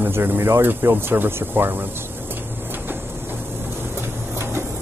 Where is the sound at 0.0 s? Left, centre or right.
Right.